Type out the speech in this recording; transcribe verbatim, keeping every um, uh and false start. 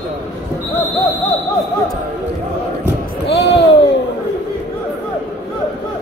Oh!